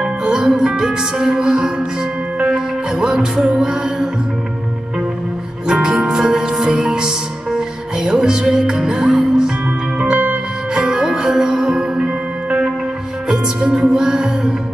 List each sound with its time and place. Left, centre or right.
0.0 s music: centre
5.7 s music: centre
13.7 s music: right